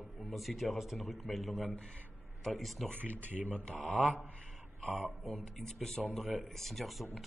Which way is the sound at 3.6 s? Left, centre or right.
Centre.